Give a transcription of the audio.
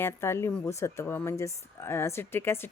आता लिंबू सत्व म्हणजे सिट्रिक ॲसिड.